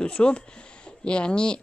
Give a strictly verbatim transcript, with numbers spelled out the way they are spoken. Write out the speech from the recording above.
يوتيوب يعني.